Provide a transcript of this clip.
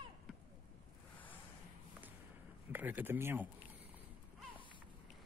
Requete miau.